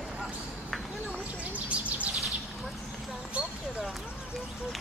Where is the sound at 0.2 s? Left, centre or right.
Centre.